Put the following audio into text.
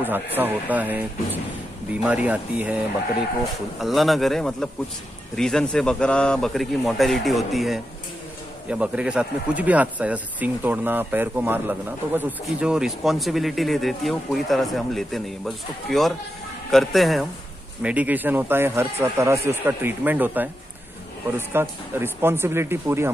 कुछ हादसा होता है, कुछ बीमारी आती है बकरे को, अल्लाह ना करे, मतलब कुछ रीज़न से बकरे की मोर्टेलिटी होती है या बकरे के साथ में कुछ भी हादसा है, जैसे सींग तोड़ना, पैर को मार लगना, तो बस उसकी जो रिस्पॉन्सिबिलिटी ले देती है वो पूरी तरह से हम लेते नहीं है। बस उसको क्योर करते हैं हम, मेडिकेशन होता है, हर तरह से उसका ट्रीटमेंट होता है, और उसका रिस्पॉन्सिबिलिटी पूरी।